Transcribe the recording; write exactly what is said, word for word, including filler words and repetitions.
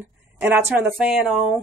And I turn the fan on.